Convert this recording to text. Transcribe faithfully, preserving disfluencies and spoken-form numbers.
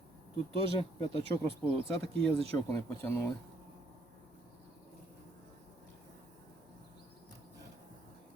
Тут теж п'ятачок розплоду. Це такий язичок вони потягнули.